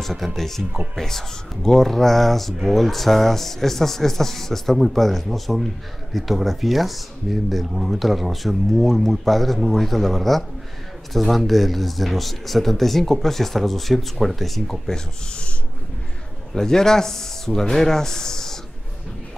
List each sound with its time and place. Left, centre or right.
0.0 s speech: centre
15.2 s speech: left
16.5 s speech: centre